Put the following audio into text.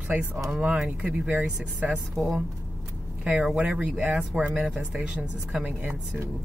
Place online. You could be very successful, okay, or whatever you ask for in manifestations is coming into